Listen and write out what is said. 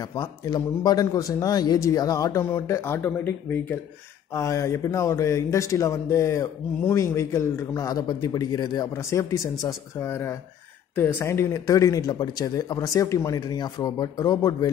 கேட்பான். இதில் important கொஸ்டின்னா AGV, அதான் ஆட்டோமேட்டிக் வெஹிக்கல். எப்படின்னா ஒரு இண்டஸ்ட்ரியில் வந்து மூவிங் வெஹிக்கல் இருக்கும்னா அதை பற்றி படிக்கிறது. அப்புறம் safety sensors second unit third யூனிட்டில் படித்தது. அப்புறம் safety monitoring of robot, robot.